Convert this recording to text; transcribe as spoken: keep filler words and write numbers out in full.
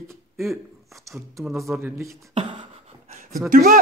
U. Verdomme, dat is door die licht. Verdomme!